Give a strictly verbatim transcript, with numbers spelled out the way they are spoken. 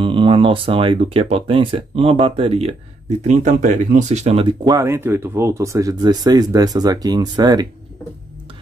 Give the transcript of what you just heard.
Uma noção aí do que é potência, uma bateria de trinta amperes num sistema de quarenta e oito volts, ou seja, dezesseis dessas aqui em série,